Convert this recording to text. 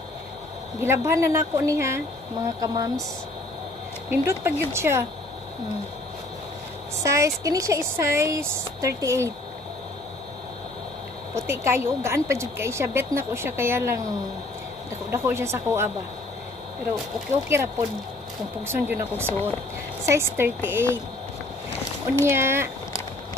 Gilabhan na nako ni ha, mga kamams. Nindot pag yun siya. Size, kini siya is size 38. Puti kayo, gaan pa jud kay siya. Bet na ko siya kaya lang dako-dako siya sa kuha ba. Pero okay-okay ra pod kung pugson jud ako suot. Size 38. Unya,